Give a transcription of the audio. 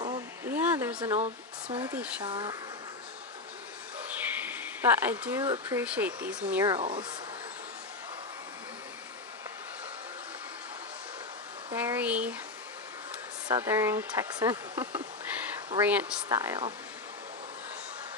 Yeah, there's an old smoothie shop. But I do appreciate these murals. Very Southern Texan ranch style.